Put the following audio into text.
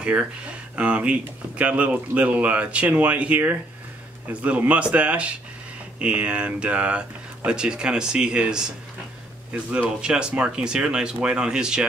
Here. He got a little chin white here, his little mustache, and let you kind of see his little chest markings here. Nice white on his chest.